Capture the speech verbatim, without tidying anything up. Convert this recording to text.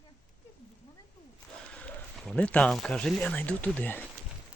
Вони там, каже Лена, йду туди.